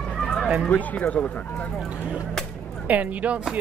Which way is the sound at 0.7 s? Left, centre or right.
Left.